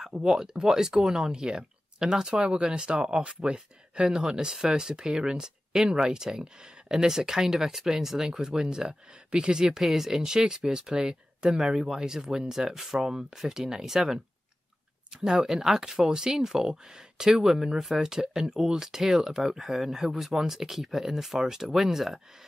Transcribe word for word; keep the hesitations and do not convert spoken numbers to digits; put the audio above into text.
What, what is going on here? And that's why we're going to start off with Herne the Hunter's first appearance in writing. And this kind of explains the link with Windsor, because he appears in Shakespeare's play, The Merry Wives of Windsor from fifteen ninety-seven. Now, in Act four, Scene four, two women refer to an old tale about Herne, who was once a keeper in the forest at Windsor.